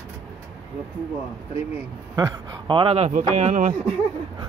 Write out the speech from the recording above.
Mlebu kok streaming. Ora tak lebokke anu, Mas.